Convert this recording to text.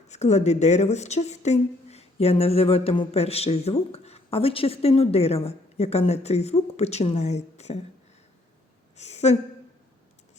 Склади дерево з частин. Я називатиму перший звук, а ви частину дерева, яка на цей звук починається. С.